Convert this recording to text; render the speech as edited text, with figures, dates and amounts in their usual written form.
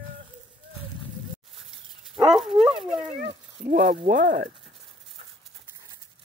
What?